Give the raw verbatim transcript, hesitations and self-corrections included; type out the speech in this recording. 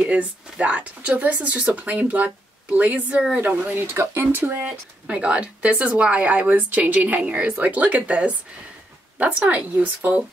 Is that. So this is just a plain black blazer. I don't really need to go into it. My god, this is why I was changing hangers. Like, look at this. That's not useful.